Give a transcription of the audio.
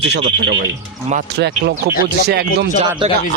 25,000 টাকা ভাই। মাত্র 1,25,000 একদম জাত টাকা।